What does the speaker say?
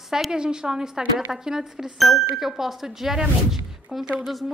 Segue a gente lá no Instagram, tá aqui na descrição, porque eu posto diariamente conteúdos